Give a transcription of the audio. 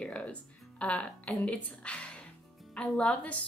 Heroes. And it's, I love this.